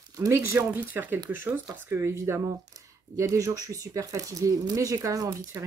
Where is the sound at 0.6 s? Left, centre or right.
Right.